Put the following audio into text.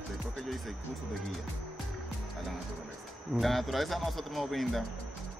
Después que yo hice el curso de guía a la naturaleza. La naturaleza a nosotros nos brinda.